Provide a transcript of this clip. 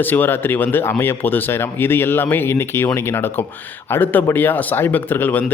சிவராத்திரி வந்து அமைய போகுது சாய்ராம். இது எல்லாமே இன்னைக்கு ஈவினிங் நடக்கும். அடுத்தபடியாக சாய் பக்தர்கள் வந்து